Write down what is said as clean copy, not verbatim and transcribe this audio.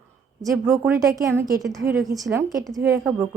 যে ব্রোকলিটাকে আমি কেটে ধুয়ে রেখেছিলাম, কেটে ধুয়ে রাখা ব্রোকলি।